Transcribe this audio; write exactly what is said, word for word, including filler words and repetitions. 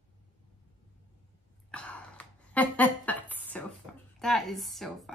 That's so fun. That is so fun.